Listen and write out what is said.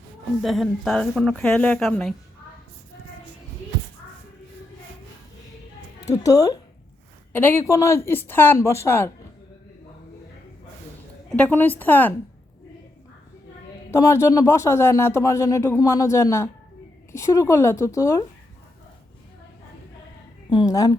দেখেন তার কোনো খেয়ালে কাম নাই। তুতুর, এটা কি কোনো স্থান বসার? এটা কোনো স্থান? তোমার জন্য বসা যায় না, তোমার জন্য একটু ঘুমানো যায় না। কি শুরু করলা তুতুর? এখন।